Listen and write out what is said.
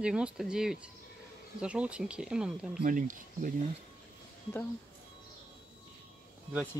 99 за желтенький M&M's. Маленький, 2,90. Да. 2,70.